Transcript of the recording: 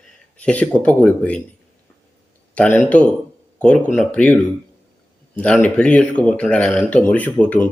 శశి కుప్పకూలిపోయింది. తానెంతో కోరుకున్న ప్రియుడు దాన్ని పెళ్లి చేసుకోబోతున్నాడని ఆమె ఎంతో మురిసిపోతూ.